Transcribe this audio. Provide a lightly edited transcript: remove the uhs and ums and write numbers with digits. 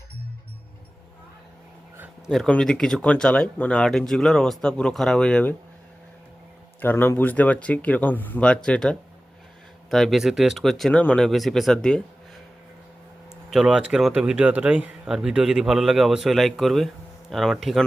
এরকম যদি কিছুক্ষণ চালাই, মানে 8 ইঞ্চিগুলোর অবস্থা পুরো খারাপ হয়ে যাবে, কারণ আমি বুঝতে পারছি কীরকম বাজছে এটা, তাই বেশি টেস্ট করছি না, মানে বেশি প্রেসার দিয়ে। চলো আজকের মতো ভিডিও এতটাই। আর ভিডিও যদি ভালো লাগে অবশ্যই লাইক করবে। আর আমার ঠিকানা।